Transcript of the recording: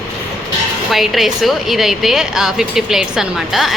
White rice ఇదైతే 50 plates అనమాట.